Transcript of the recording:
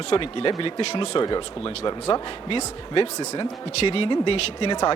Monitoring ile birlikte şunu söylüyoruz kullanıcılarımıza. Biz web sitesinin içeriğinin değişikliğini takip